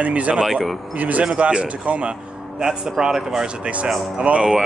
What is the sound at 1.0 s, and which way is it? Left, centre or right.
Speech, right.